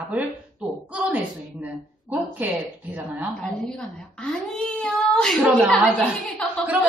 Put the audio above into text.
답을 또 끌어낼 수 있는 그렇게 되잖아요. 난리가 나요. 아니에요. 그러면 맞아. 그러면.